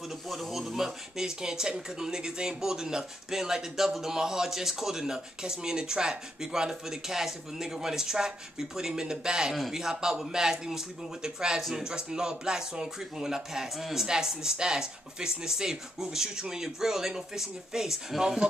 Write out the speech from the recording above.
For the boy to hold them up. Niggas can't check me cause them niggas ain't bold enough. Spin like the devil and my heart just cold enough. Catch me in the trap, we grinding for the cash. If a nigga run his trap, we put him in the bag. We hop out with masks, leave him sleeping with the crabs. And I'm dressed in all black, so I'm creeping when I pass. Stash in the stash, I'm fixing the safe. Roof shoot you in your grill, ain't no fixing your face. I don't fuck.